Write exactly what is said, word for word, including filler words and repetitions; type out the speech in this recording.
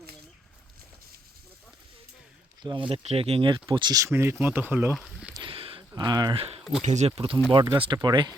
তো আমাদের ট্রেকিংয়ের পঁচিশ মিনিট মতো হলো, আর উঠে যে প্রথম বট গাছটা পড়ে।